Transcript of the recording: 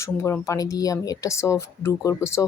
গরম পানি দিয়ে আমি একটা সফট do করবো।